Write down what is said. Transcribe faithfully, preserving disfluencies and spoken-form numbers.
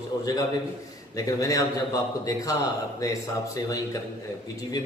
और जगह पे भी, लेकिन मैंने अब जब आपको देखा अपने हिसाब से वहीं कर P T V.